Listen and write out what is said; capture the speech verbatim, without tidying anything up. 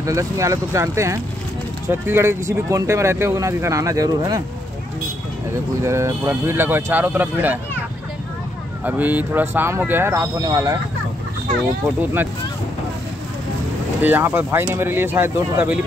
लक्ष्मी वाले तो जानते हैं, छत्तीसगढ़ के किसी भी कोंटे में रहते हो ना, इधर आना जरूर है ना। देखो इधर पूरा भीड़ लगा हुआ है, चारों तरफ भीड़ है। अभी थोड़ा शाम हो गया है, रात होने वाला है, तो फोटो उतना। तो यहाँ पर भाई ने मेरे लिए शायद दो ठो दबेली।